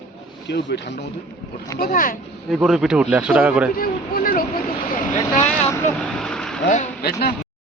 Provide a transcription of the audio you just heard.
কে উঠবে ঠান্ডার মধ্যে? ও ঠান্ডা। কোথায়? এই গরুর পিঠে উঠলে 100 টাকা করে। উঠবো না, রোপওয়েতে উঠবো। হ্যাঁ।